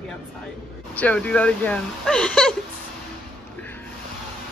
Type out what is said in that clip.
Outside. Joe, do that again.